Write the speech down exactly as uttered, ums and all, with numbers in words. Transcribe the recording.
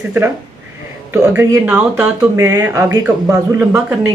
इसी तरह। तो अगर ये ना होता तो मैं आगे का बाजू लंबा करने।